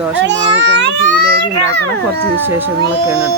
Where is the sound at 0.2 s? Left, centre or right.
Right.